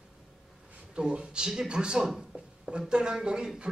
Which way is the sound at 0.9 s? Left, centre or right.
Centre.